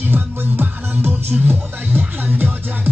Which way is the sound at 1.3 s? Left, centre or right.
Right.